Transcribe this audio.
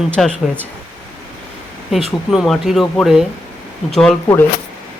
চাষ হয়েছে। এই শুকনো মাটির ওপরে জল পড়ে।